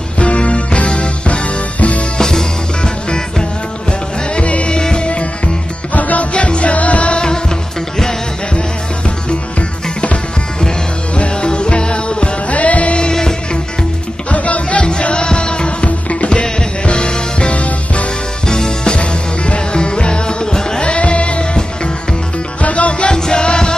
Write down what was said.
Well, hey, I'm gonna get ya, yeah. Well, hey, I'm gonna get ya, yeah. Well, hey, I'm gonna get ya.